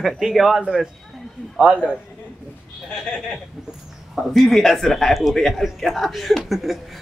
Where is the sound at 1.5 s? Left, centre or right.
Right.